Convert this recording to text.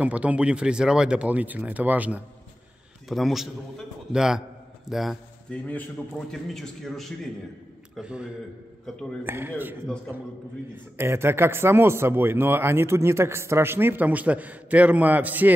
Потом будем фрезеровать дополнительно, это важно. Потому что... Вот это вот? Да, да. Ты имеешь в виду про термические расширения, которые влияют, и доска может повредиться? Это как само собой, но они тут не так страшны, потому что все